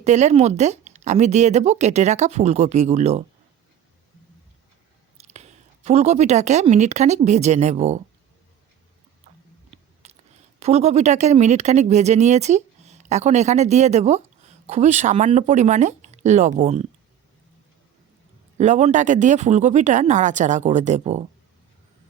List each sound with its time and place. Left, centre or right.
0.0 s speech: centre
5.1 s speech: centre
10.0 s clicking: centre
10.6 s speech: centre
18.5 s speech: centre